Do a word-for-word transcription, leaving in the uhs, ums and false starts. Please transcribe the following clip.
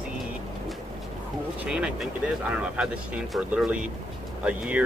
Cool chain, I think it is. I don't know. I've had this chain for literally a year.